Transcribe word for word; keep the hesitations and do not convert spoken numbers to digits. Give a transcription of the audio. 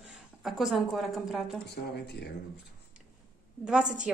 A cosa ancora comprato? Costava venti euro questo. двадцять євро.